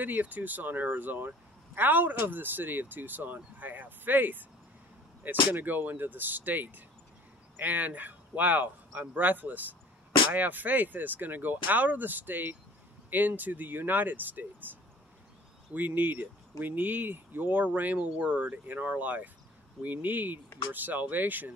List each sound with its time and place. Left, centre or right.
0.0 s speech: right